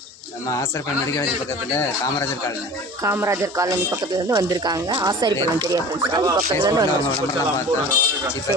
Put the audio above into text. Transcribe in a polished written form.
நம்ம Asaripallam medical college பக்கத்தில் Kamarajar colony. Kamarajar colony பக்கத்துலேருந்து வந்திருக்காங்க. ஆசாரிப்பள்ளம் தெரியும் ஃப்ரெண்ட்ஸ், அது பக்கத்துலேருந்து ஃபேஸ்புக்கில் அவங்க விளம்பரம்லாம் பார்த்தோம். சீப்பாக.